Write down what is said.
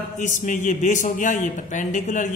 इसमें ये बेस हो गया, ये परपेंडिकुलर।